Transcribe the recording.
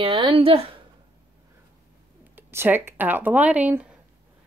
And check out the lighting.